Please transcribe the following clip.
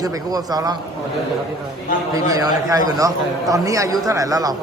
ขึ้นไปคู่กับซ้อมแล้ว พี่ๆน้องในค่ายกันเนาะตอนนี้อายุเท่าไหร่แล้วเรา